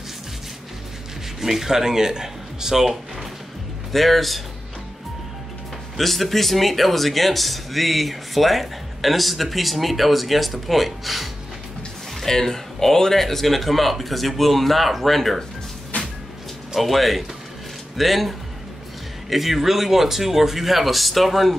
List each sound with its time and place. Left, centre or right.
1.4 s speech: centre
3.9 s speech: centre
5.9 s speech: centre
12.2 s speech: centre
15.9 s a sound: left
16.7 s speech: centre